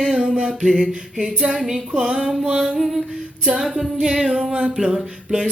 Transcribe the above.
ยวมาเปลี่ยนให้ใจมีความหวังเธอคนเดียวมาปลดปล่อย